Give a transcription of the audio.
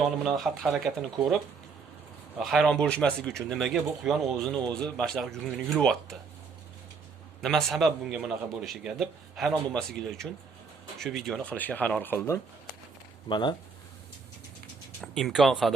Bilan xatti harakatini ko'rib hayron bo'lishmasligi uchun, nimaga bu quyon o'zini o'zi mana shunaqa yungini yulyapti, nima sabab bunga bunaqa bo'lishiga deb hayron bo'lmasliklari uchun shu videoni qilishga qaror qildim. Mana imkon qadar.